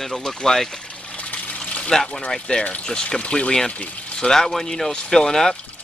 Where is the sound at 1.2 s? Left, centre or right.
Left.